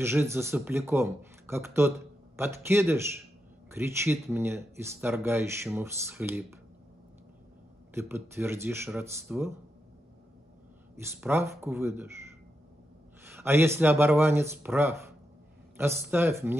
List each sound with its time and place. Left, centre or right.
0.0 s speech: centre
7.9 s speech: centre
11.0 s speech: centre
13.3 s speech: centre